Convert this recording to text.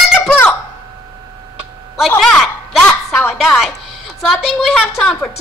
Ender Pearl! Like that. That's how I die. So I think we have time for